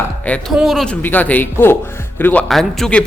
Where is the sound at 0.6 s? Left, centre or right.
Centre.